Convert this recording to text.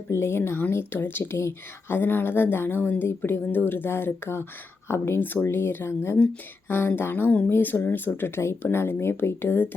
பிள்ளைய நானே தொலைச்சிட்டேன், அதனால தான் தனம் வந்து இப்படி வந்து ஒரு இதாக இருக்கா அப்படின்னு சொல்லிடுறாங்க. தனம் உண்மையை சொல்லணும்னு சொல்லிட்டு ட்ரை பண்ணாலுமே போயிட்டு.